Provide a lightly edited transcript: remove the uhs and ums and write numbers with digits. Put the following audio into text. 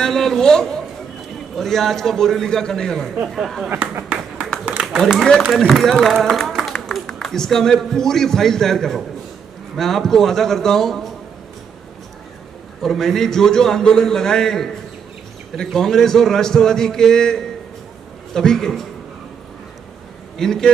कन्हैयालाल वो और ये आज का बोरीवली का कन्हैयालाल। और ये कन्हैयालाल, इसका मैं पूरी फाइल तैयार कर रहा हूं। मैं आपको वादा करता हूं, और मैंने जो जो आंदोलन लगाए, यानी कांग्रेस और राष्ट्रवादी के तभी के, इनके।